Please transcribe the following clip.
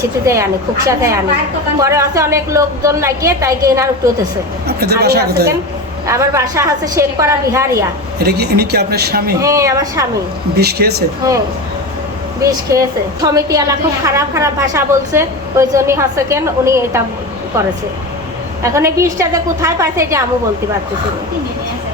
সিটিতে আনে, খোকসাতে আনে। পরে আছে অনেক লোকজন লাগিয়ে তাই গিয়ে এনার উঠতেছে। আপনাদের বাসা কোথায়? আমার বাসা আছে শেখপাড়া বিহারিয়া। এটা কি ইনি কি আপনার স্বামী? হ্যাঁ, আমার স্বামী। বিষ খেয়েছে? হ্যাঁ, বিষ খেয়েছে। সমিতি এলা খুব খারাপ খারাপ ভাষা বলছে, ওই জন্যই হচ্ছে কেন উনি এটা করেছে। এখন এই বিষটা যে কোথায় পাইছে এটা আমি বলতে পারতেছি না।